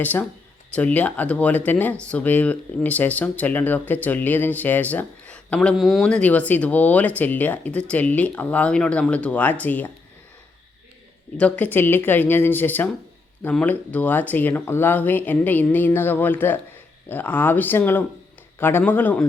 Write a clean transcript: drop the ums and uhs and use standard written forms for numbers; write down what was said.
ശേഷം ചൊല്ലുക. അതുപോലെ തന്നെ സുബഹിന് ശേഷം ചൊല്ലേണ്ടതൊക്കെ ചൊല്ലിയതിന് ശേഷം നമ്മൾ 3 ദിവസം ഇതുപോലെ ചൊല്ലുക. ഇത് ചൊല്ലി അള്ളാഹുവിനോട് നമ്മൾ ദുആ ചെയ്യുക. ഇതൊക്കെ ചൊല്ലിക്കഴിഞ്ഞതിന് ശേഷം നമ്മൾ ദുആ ചെയ്യണം. അള്ളാഹുവേ, എന്റെ ഇന്ന ഇന്ന പോലത്തെ ആവശ്യങ്ങളും കടമകളും ഉണ്ട്.